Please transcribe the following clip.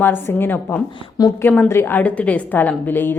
സിംഗിനൊപ്പം മുഖ്യമന്ത്രി അടുത്തിടെ സ്ഥലം വിലയിരുത്തി.